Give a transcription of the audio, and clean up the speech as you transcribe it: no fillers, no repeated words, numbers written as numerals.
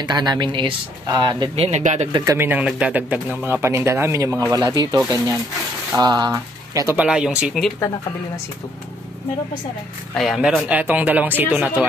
Bentahan namin is nagdadagdag kami ng nagdadagdag ng mga paninda namin, yung mga wala dito, ganyan. Ito pala yung sito. Hindi pa tayo nakabili ng sito. Meron pa sa ref. Ayan, meron etong dalawang sito na to.